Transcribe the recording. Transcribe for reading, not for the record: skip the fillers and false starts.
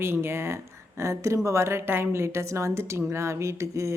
திரும்ப வர்ற டைம் லேட்டாச்சுன்னா வந்துட்டிங்களா வீட்டுக்கு?